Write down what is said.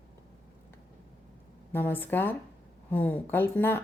નમસ્કાર, હું કલ્પના.